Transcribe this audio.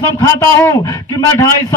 कसम खाता हूँ कि मैं 2.5